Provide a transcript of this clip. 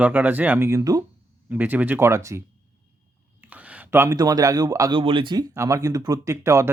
দরকার আছে, আমি কিন্তু বেছে বেছে করাচ্ছি। তো আমি তোমাদের আগেও আগেও বলেছি, আমার কিন্তু প্রত্যেকটা অধ্যায়।